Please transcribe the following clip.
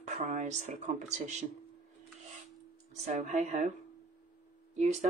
Prize for a competition. So hey ho, use